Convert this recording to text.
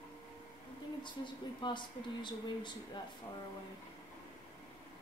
I don't think it's physically possible to use a wingsuit that far away.